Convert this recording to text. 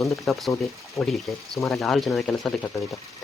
ಒಂದು ಪಿಕಪ್ ಸೌದೆ ಹೊಡಿಲಿಕ್ಕೆ ಸುಮಾರಾಗಿ 6 ಜನರ ಕೆಲಸ ಬೇಕಾಗ್ತದೆ ಆಯ್ತಾ.